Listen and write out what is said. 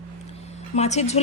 মাছের ঝোল।